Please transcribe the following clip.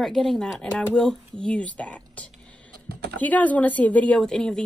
Getting that, and I will use that. If you guys want to see a video with any of these